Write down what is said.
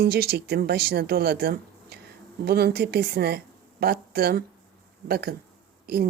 Zincir çektim, başına doladım. Bunun tepesine battım. Bakın.